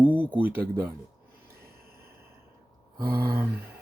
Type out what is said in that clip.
Руку і так далі.